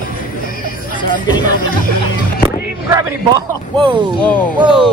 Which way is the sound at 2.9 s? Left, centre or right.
Centre.